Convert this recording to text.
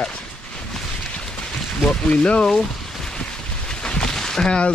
What we know has